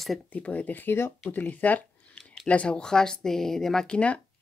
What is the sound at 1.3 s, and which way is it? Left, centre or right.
Speech, left.